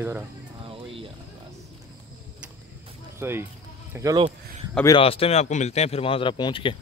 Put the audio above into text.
हाँ वही है बस। सही। तो चलो अभी रास्ते में आपको मिलते हैं फिर वहाँ ज़रा पहुँच के।